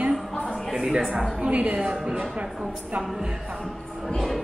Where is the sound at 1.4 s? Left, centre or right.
Right.